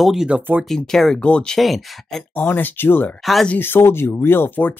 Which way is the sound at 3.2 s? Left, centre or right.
Centre.